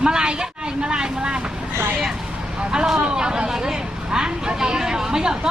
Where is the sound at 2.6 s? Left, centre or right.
Right.